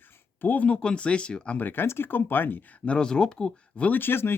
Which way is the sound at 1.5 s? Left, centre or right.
Left.